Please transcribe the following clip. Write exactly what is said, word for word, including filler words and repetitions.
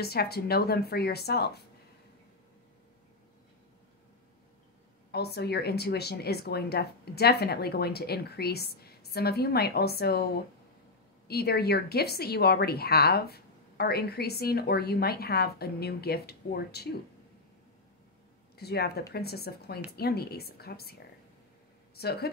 Just have to know them for yourself. Also, your intuition is going def- definitely going to increase. Some of you might also, either your gifts that you already have are increasing, or you might have a new gift or two, because you have the Princess of Coins and the Ace of Cups here. So it could